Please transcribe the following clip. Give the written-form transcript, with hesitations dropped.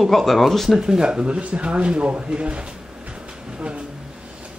I've got them, I'll just nip and get them. They're just behind me over here.